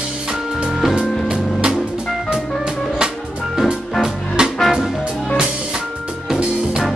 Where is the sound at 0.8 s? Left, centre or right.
Centre.